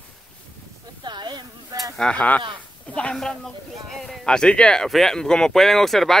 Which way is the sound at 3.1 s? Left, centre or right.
Centre.